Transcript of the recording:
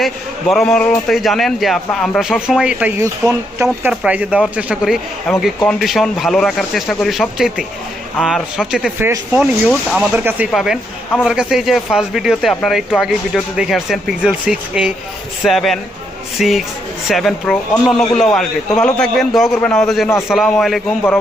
বড় বড় মতোই জানেন যে আমরা সবসময় এটা ইউজ ফোন চমৎকার প্রাইজে দেওয়ার চেষ্টা করি এবং কি কন্ডিশন ভালো রাখার চেষ্টা করি সবচাইতে। আর সবচাইতে fresh phone use আমাদের কাছেই পাবেন। আমাদের কাছে এই যে ফার্স্ট ভিডিওতে আপনারা একটু আগেই ভিডিওতে দেখে আসছেন pixel 6a, 7, 6, 7 pro, অন্য অন্যগুলোও আসবে। তো ভালো থাকবেন, দোয়া করবেন আমাদের জন্য। আসসালামু আলাইকুম। বড়।